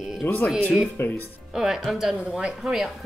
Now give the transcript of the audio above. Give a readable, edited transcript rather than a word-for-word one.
It was like toothpaste. All right, I'm done with the white. Hurry up.